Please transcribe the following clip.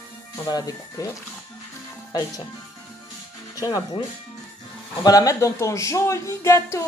On va la découper. Allez, tiens. Tiens la boule. On va la mettre dans ton joli gâteau.